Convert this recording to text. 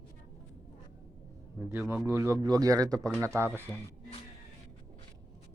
Medyo magluluwag-luwag yan rito pag natapos yan.